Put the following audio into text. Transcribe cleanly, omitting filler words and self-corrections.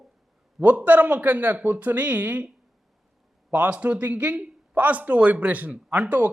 ఉత్తరముఖంగా కూర్చుని positive thinking, positive vibration అంటూ.